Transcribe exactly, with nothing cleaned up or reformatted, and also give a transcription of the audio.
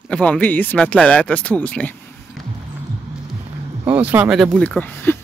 Van víz, mert le lehet ezt húzni. Ó, ott már megy a bulika.